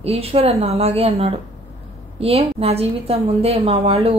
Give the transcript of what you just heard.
ఈశ్వరన్న అలాగే అన్నాడు. ఏం నా జీవితం ముందే మా వాళ్ళు.